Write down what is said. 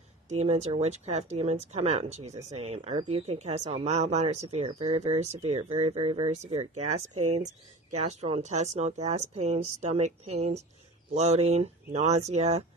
demons or witchcraft demons, come out in Jesus' name. I rebuke and cast all mild, moderate, severe, very, very severe, very, very, very severe gas pains, gastrointestinal gas pains, stomach pains, bloating, nausea.